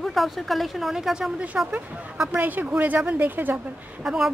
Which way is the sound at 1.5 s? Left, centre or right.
Right.